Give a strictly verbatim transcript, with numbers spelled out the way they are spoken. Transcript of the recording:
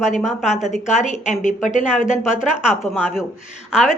આગેવાનીમાં પ્રાંત અધિકારી એમ બી પટેલને આવેદનપત્ર આપવામાં આવ્યું. આવેદન.